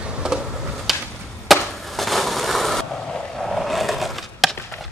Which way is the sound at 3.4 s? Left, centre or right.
Centre.